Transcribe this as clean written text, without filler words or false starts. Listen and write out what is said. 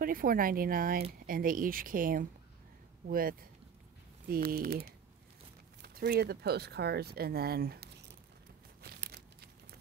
$24.99, and they each came with the three of the postcards and then